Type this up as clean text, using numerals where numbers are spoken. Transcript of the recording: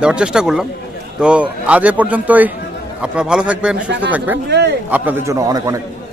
দেওয়ার চেষ্টা করলাম। তো আজ এ পর্যন্তই। আপনারা ভালো থাকবেন, সুস্থ থাকবেন। আপনাদের জন্য অনেক অনেক।